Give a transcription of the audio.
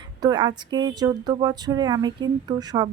তো আজকে এই 14 বছরে আমি কিন্তু সব।